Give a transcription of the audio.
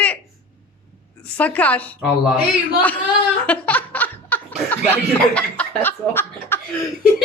Sakar. Allah. Eyvah. Ben giderim.